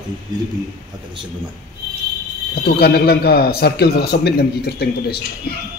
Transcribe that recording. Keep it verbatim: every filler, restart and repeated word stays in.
U D P hak election beman. Atau kan naglang ka circle ka submit nam ki kerteng pada.